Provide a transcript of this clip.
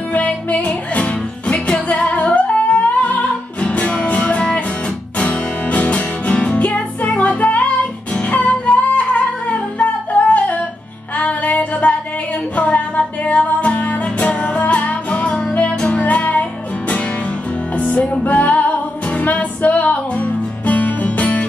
Rape me because I want to do right. Can't sing one thing and I live another. I'm an angel by day and I'm a devil undercover. I'm gonna live the life. I sing about my soul.